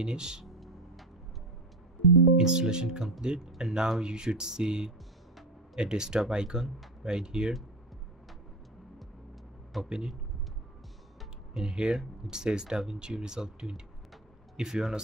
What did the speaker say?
Finish. Installation complete, and now you should see a desktop icon right here. Open it, and here it says DaVinci Resolve 20. If you want to